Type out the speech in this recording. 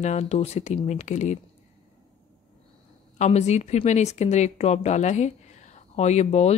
2 से 3 मिनट के लिए। अब मज़ीद फिर मैंने इसके अंदर एक ड्रॉप डाला है और ये बॉल।